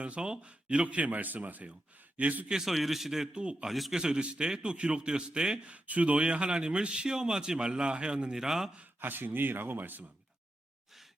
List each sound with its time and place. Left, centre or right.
0.0 s speech: right
2.5 s a man's voice: centre
3.3 s a man's voice: right
3.7 s a man's voice: centre
3.9 s a man's voice: right
5.7 s a man's voice: right
8.4 s a man's voice: centre
9.0 s speech: right